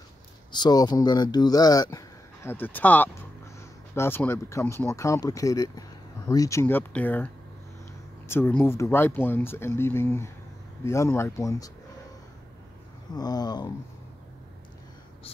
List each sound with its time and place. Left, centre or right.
0.5 s speech: centre
8.3 s speech: centre
13.1 s speech: centre